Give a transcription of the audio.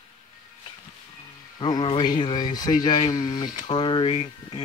I don't know any of these. CJ McClary.